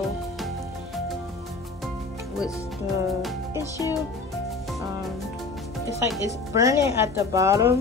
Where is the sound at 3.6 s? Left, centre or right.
Centre.